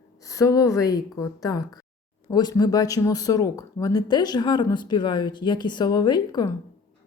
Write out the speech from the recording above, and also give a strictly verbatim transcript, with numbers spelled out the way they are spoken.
Соловейко, так. Ось ми бачимо сорок. Вони теж гарно співають, як і соловейко?